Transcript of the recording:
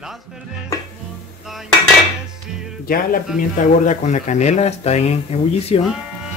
Ya la pimienta gorda con la canela está en ebullición.